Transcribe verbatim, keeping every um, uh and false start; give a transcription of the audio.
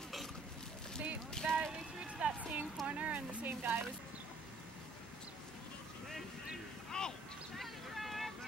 They, that, they threw it to that same corner and the same guy was.